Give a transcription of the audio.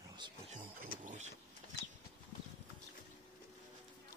Сейчас будем пробовать.